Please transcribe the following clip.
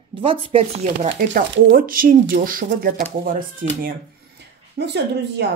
25 евро. Это очень дешево для такого растения. Ну все, друзья.